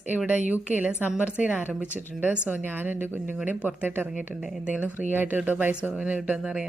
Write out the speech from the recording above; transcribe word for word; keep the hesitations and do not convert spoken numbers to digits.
ഇവിടെ യു കെയിൽ summer sale ആരംഭിച്ചിട്ടുണ്ട്. സോ ഞാനും എന്റെ കുഞ്ഞും കൂടിയും പുറത്തോട്ട് ഇറങ്ങിയിട്ടുണ്ട്. എന്തെങ്കിലും ഫ്രീ ആയിട്ട് കിട്ടുമോ, പൈസ കുറവിന് കിട്ടുമോ എന്നറിയാൻ.